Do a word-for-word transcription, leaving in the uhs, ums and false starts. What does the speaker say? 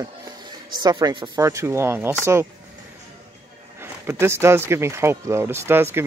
Suffering for far too long. Also, but this does give me hope, though. This does give